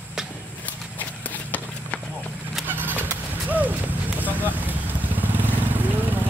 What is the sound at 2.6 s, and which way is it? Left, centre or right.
Vehicle, right.